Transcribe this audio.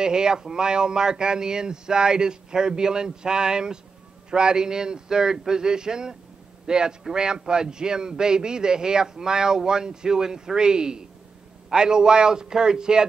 The half mile mark on the inside is Turbulent Times, trotting in third position. That's Grandpa Jim Baby, the half mile 1, 2, and 3. Idlewild's Kurtz had